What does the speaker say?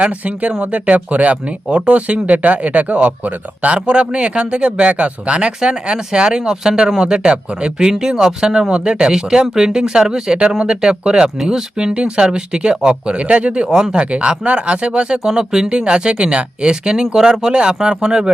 And সিঙ্কের মধ্যে tap করে আপনি auto sync data এটাকে অফ করে দাও। তারপর আপনি এখান থেকে ব্যাক আসুন, connection and sharing অপশনটার মধ্যে ট্যাপ করুন, এই প্রিন্টিং অপশনের মধ্যে tap, system printing service এটার মধ্যে ট্যাপ করে আপনি ইউজ প্রিন্টিং সার্ভিসটিকে অফ করে। এটা যদি অন থাকে, আপনার আশেপাশে কোনো প্রিন্টিং আছে কিনা স্ক্যানিং করার ফলে আপনার ফোনের।